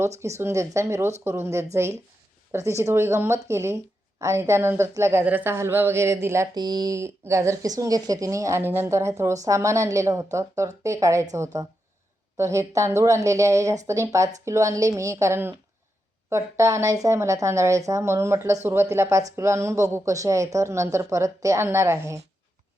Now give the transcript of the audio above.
रोज किसून देत जा, मी रोज करून देत जाईल. तर तिची थोडी गंमत केली आणि त्यानंतर तिला गाजराचा हलवा वगैरे दिला. ती गाजर किसून घेतले तिने आणि नंतर हे थोडं सामान आणलेलं होतं, तर ते काढायचं होतं. तर हे तांदूळ आणलेले आहे, जास्त नाही, 5 किलो आणले मी, कारण कट्टा आणायचा आहे मला तांदळाचा, म्हणून म्हटलं सुरुवातीला 5 किलो आणून बघू कसे आहे, तर नंतर परत ते आणणार आहे.